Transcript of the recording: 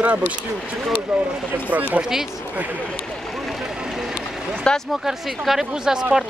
Treabă, știu, ce cauți la ora asta pe stradă? Poftiți? Stați mă, care buza spart.